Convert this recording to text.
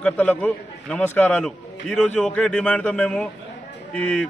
కార్యకర్తలకు నమస్కారాలు. ఈరోజు ఒకే డిమాండ్తో మేము ఈ